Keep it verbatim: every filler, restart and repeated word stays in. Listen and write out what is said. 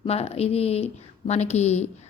ఇది మనకి.